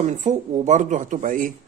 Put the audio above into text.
من فوق، وبرده هتبقى إيه؟